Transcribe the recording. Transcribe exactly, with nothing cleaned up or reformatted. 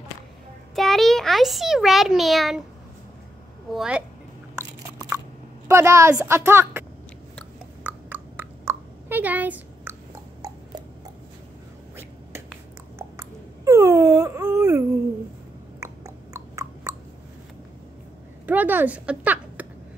Daddy, I see Red Man. What? Brothers, attack! Hey guys. Brothers, attack!